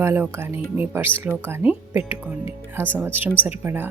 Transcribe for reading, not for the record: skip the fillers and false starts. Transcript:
కానీ మీ పర్సులో కానీ పెట్టుకోండి. ఆ సంవత్సరం సరిపడా.